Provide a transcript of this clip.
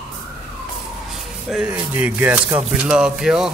जी gas का bill आ गया।